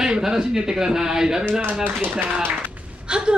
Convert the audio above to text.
楽しんでいってください。ダメザー直樹でした。白。